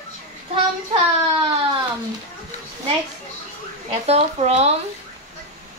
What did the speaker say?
Tam Tam. Next, ito from